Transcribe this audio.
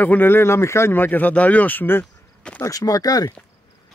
Έχουν, λέει, ένα μηχάνημα και θα τα λιώσουνε. Εντάξει, μακάρι.